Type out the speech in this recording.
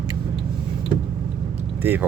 ที่ผ